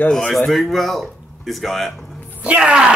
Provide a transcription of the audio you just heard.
Oh, he's doing well. He's got it. Yeah!